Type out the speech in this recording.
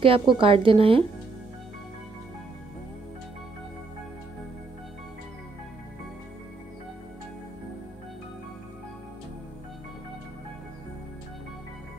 के आपको काट देना है।